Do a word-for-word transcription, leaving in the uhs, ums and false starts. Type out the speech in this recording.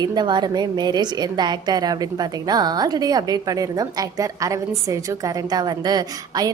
இந்த வாரமே மேரேஜ் எந்த ஆக்டர் அப்படின்னு பார்த்தீங்கன்னா ஆல்ரெடி அப்டேட் பண்ணியிருந்தோம். ஆக்டர் அரவிந்த் சேஜு கரண்ட்டாக வந்து.